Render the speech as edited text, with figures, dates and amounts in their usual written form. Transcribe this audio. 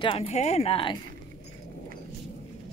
Down here now.